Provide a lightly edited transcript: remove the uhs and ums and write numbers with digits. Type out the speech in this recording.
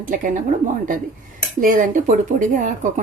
దాంట్లోకైనా కూడా బాగుంటుంది. లేదంటే పొడి పొడిగా కాకుండా.